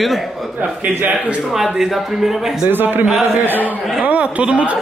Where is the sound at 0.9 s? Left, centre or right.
Right.